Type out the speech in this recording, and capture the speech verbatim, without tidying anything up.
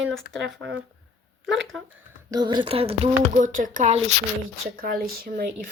Strefa. Narka. Dobra, tak długo czekaliśmy i czekaliśmy i.